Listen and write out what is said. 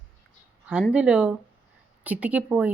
అందులో చితికిపోయిన.